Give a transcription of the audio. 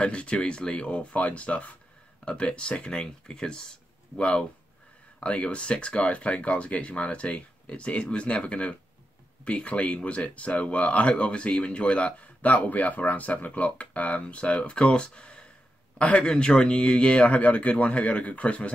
Offended too easily or find stuff a bit sickening because, well, I think it was 6 guys playing Cards Against Humanity. It was never going to be clean, was it? So I hope obviously you enjoy that. That will be up around 7 o'clock. So of course, I hope you enjoy New Year. I hope you had a good one. I hope you had a good Christmas.